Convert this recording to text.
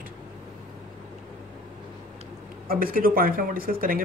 अब इसके जो पॉइंट्स हैं वो डिस्कस करेंगे।